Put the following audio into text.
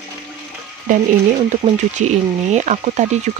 Dan ini untuk mencuci ini, aku tadi juga